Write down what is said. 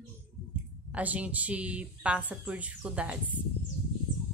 A gente passa por dificuldades.